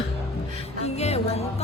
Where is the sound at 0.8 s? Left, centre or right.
Left.